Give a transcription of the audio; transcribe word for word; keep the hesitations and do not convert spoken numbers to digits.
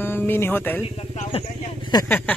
Mini hotel.